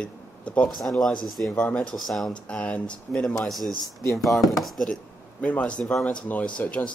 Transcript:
The box analyzes the environmental sound and minimizes the environment that it minimizes the environmental noise, so it